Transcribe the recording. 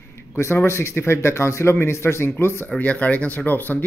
Question number 65, the Council of Ministers includes, আৰু ইয়াৰ correct এনচাৰটো option D.